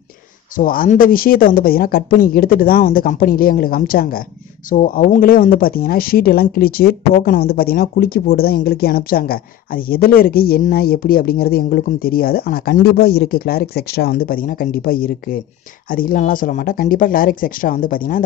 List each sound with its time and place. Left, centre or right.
0.6 s speech: left